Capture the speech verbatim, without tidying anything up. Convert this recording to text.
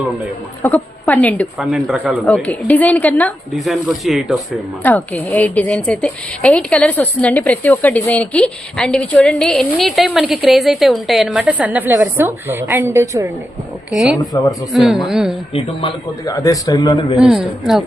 ఉన్నాయమ్మా. ఒక పన్నెండు. పన్నెండు రకాలు ఉంటాయి. ఓకే, డిజైన్ కన్నా? డిజైన్ కి వచ్చి ఎయిట్ వస్తాయమ్మా. Okay, eight designs అయితే ఎయిట్ కలర్స్ వస్తుందండి ప్రతి ఒక్క డిజైన్ కి. అండ్ ఇవి చూడండి, ఎనీ టైం మనకి క్రేజ్ అయితే ఉంటాయి అనమాట సన్న ఫ్లవర్స్. అండ్ చూడండి, ఓకే. ఫ్లవర్స్ వస్తాయమ్మా. ఇటు మళ్ళీ కొద్దిగా అదే స్టైల్లోనే వేరే స్టైల్.